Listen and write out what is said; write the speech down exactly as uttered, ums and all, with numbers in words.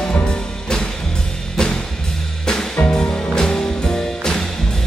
(no speech)